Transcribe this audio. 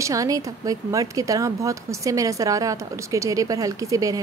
परेशान नहीं था। वो एक मर्द की तरह बहुत गुस्से में नजर आ रहा था और उसके चेहरे पर हल्की सी बेरहमी।